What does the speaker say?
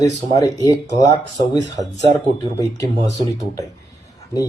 सुमारे 1,26,000 कोटी रुपये इतकी महसुली तूट आहे आणि.